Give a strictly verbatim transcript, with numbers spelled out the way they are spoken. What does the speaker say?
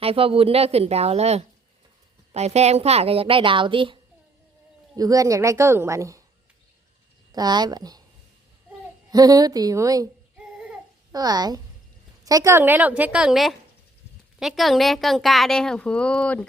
ให้พ่อบุญเด้อขึ้นไปเอาเลย ไปแฟงผ้าก็อยากได้ดาวที่ อยู่เพื่อนอยากได้เกิ้งบัดนี้ ตายบัดนี้ ตีห้อย โอ้ย ใช้เกิ้งได้ลูกใช้เกิ้งเด้ ใช้เกิ้งเด้เกิ้งกาเด้พูน